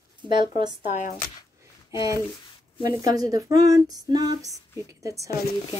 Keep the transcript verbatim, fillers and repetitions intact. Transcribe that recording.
Velcro style. And when it comes to the front snaps, you, that's how you can.